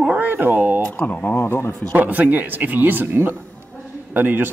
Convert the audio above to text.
Worried or? I don't know. I don't know if he's. But the thing is, if he isn't, and he just